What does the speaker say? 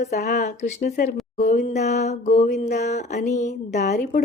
సహా కృష్ణశర్మ గోవిందా గోవిందా అని దారి.